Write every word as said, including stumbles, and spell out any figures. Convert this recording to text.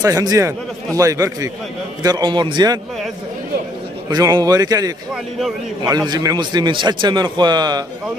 صحيح مزيان، الله يبارك فيك، دير الأمور مزيان. الله يعزك. وجمعه مبارك عليك وعلينا وعليك وعلى جميع المسلمين. شحال الثمن أخويا؟